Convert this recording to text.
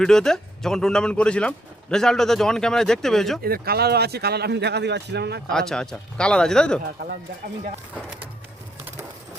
ভিডিওতে যখন টুর্নামেন্ট করেছিলাম, রেজাল্ট তো অন ক্যামেরায় দেখতে পেয়েছো। এদের কালারও আছে, কালার আমি দেখাতে পারছিলাম না। আচ্ছা আচ্ছা, কালার আছে তাই তো? হ্যাঁ, কালার আমি দেখা।